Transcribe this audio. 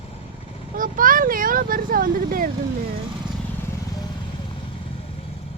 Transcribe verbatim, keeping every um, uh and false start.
அங்க பாருங்க எவ்வளோ பெருசா வந்துக்கிட்டே இருக்குன்னு.